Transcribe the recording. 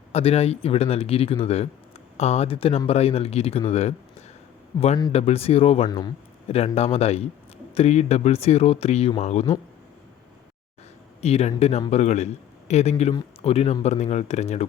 അതിനായി ഇവിടെ നൽകിയിരിക്കുന്നത്, ആദ്യത്തെ നമ്പറായി നൽകിയിരിക്കുന്നത് 1001-ഉം രണ്ടാമതായി 3003-യുമാകുന്നു. ഈ രണ്ട് നമ്പറുകളിൽ ഏതെങ്കിലും ഒരു നമ്പർ നിങ്ങൾ തിരഞ്ഞെടുക്കുക.